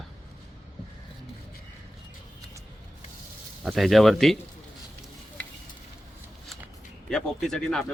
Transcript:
आता ह्याच्यावरती या पोपटीसाठी ना आपल्याला.